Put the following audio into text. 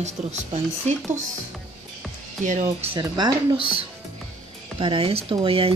Nuestros pancitos, quiero observarlos. Para esto voy a